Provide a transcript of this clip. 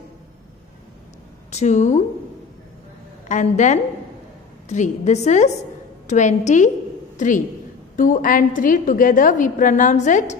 2 and then 3. This is 23. 2 and 3 together we pronounce it.